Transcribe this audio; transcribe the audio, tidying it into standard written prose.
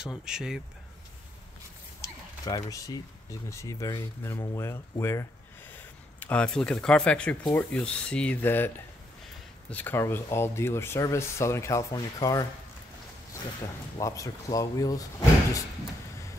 Excellent shape. Driver's seat, as you can see, very minimal wear. If you look at the Carfax report, you'll see that this car was all dealer service, Southern California car. It's got the lobster claw wheels. Just